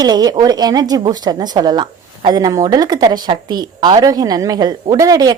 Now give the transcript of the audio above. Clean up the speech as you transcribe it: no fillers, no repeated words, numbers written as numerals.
ஒரு எனர்ஜி பூஸ்டர்னு சொல்லலாம். அது நம்ம உடலுக்கு தர சக்தி, ஆரோக்கிய நன்மைகள், உடல் எடையை.